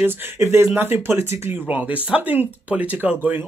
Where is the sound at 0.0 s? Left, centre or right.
Right.